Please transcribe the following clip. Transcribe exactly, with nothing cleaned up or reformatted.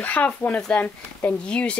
You have one of them, then use